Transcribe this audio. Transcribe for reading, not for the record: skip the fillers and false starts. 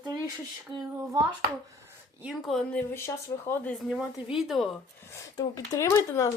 Трішечки, ну, важко. Інколи не весь час виходить знімати відео. Тому підтримайте нас.